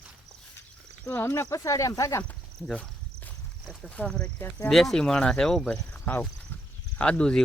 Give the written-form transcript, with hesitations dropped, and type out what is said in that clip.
તું અમને પછાડે આમ ભાગામ. જો. તો સહરત્યા છે. દેશી માણસ એવું ભાઈ, આવ સાદું જીવન.